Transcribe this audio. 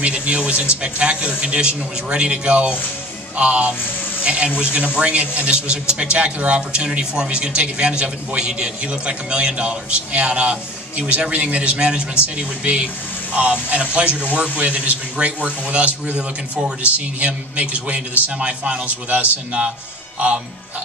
Me that Neil was in spectacular condition and was ready to go, and was going to bring it, and this was a spectacular opportunity for him. He's going to take advantage of it, and boy, he did. He looked like $1 million, and he was everything that his management said he would be, and a pleasure to work with, and has been great working with us. Really looking forward to seeing him make his way into the semifinals with us, and